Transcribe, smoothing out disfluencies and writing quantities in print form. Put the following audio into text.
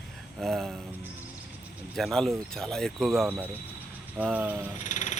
జనాలు చాలా ఎక్కువగా ఉన్నారు.